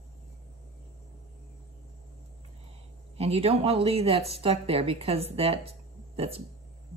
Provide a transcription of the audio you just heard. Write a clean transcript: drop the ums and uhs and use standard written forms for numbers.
And you don't want to leave that stuck there because that's